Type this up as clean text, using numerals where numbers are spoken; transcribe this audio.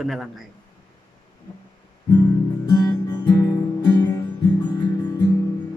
Na ngai.